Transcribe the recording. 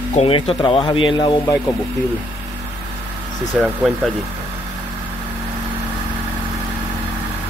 Con esto trabaja bien la bomba de combustible, si se dan cuenta allí.